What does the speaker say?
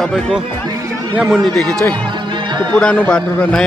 तपाईँको यहाँ मुनिदेखि चाहिँ त्यो पुरानो बाटो र नयाँ।